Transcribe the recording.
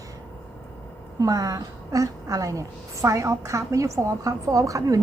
มาเอ๊ะอะไรเนี่ย Five of Cup ไม่ใช่ Four of Cup Four of Cup อยู่